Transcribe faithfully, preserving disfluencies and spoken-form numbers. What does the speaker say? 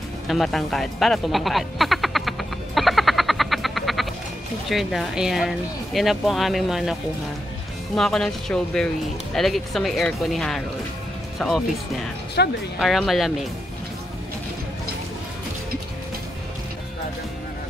Na matangkad. Para tumangkad. Picture na. Ayan. Yan na po ang aming mga nakuha. Kumuha ko ng strawberry. Lalagay ko sa may aircon ni Harold. Sa office niya. Strawberry. Para malamig.